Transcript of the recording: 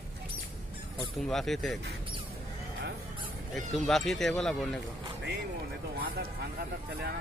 और तुम बाकी थे, एक तुम बाकी थे बोला बोलने को। नहीं, वो नहीं तो वहाँ तक खानका तक चले आना।